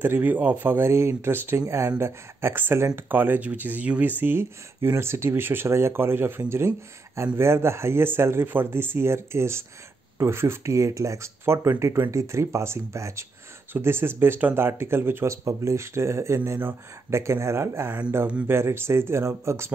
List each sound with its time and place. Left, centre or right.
0.0 s speech: right